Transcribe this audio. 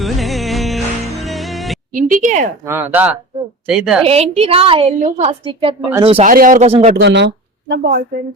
ఇంటికే. దా చైతా. ఏంటిరా, ఎల్లు ఫస్ట్ టికెట్. నువ్వు సారీ ఎవరి కోసం కట్టుకున్నావు? నా బాయ్ ఫ్రెండ్.